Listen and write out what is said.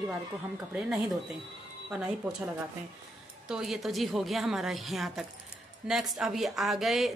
वीरवार को हम कपड़े नहीं धोते हैं और ना ही पोछा लगाते हैं। तो ये तो जी हो गया हमारा यहाँ तक। नेक्स्ट अब ये आ गए।